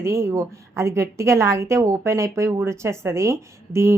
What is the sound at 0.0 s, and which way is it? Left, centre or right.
Speech, right.